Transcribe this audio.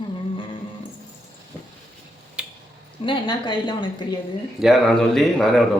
என்ன கையில உனக்கு தெரியாது? ஏன் நான் சொல்லி நானே விட்ட.